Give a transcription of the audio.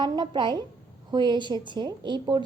রান্না প্রায় হয়ে এসেছে। এই।